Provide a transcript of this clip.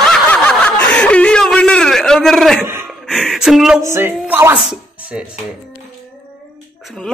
Iya bener, bener. Sing awas. Sik, sik. Sing.